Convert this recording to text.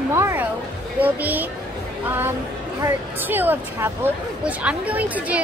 Tomorrow will be part 2 of travel, which I'm going to do.